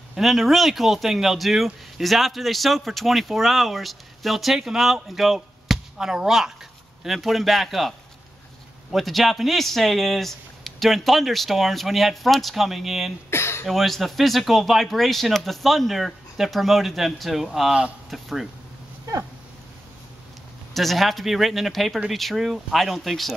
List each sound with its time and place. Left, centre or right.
0.1 s speech: centre
8.9 s speech: centre
13.3 s throat clearing: left
13.7 s speech: centre
20.7 s speech: centre